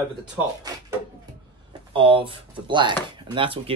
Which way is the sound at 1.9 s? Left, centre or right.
Centre.